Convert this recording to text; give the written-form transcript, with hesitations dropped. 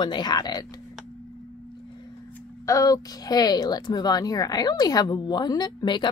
When they had it. Okay, let's move on here. I only have one makeup